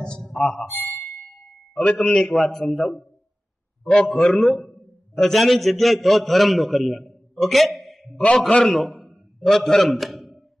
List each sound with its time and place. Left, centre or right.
0.0 s speech: centre
0.3 s speech: centre
0.7 s a sound: left
1.0 s ding: centre
2.0 s a man's voice: centre
7.8 s a sound: centre
8.4 s a man's voice: centre